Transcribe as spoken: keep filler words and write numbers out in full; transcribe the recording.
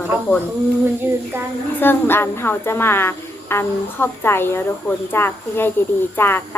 ทุกคน ซึ่งอันเราจะมาอันขอบใจเนาะทุกคนจากผู้ใหญ่ใจดีจาก